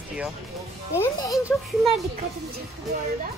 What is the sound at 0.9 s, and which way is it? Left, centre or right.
Speech, centre.